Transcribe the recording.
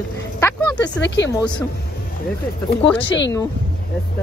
Tá quanto esse daqui, moço? O curtinho.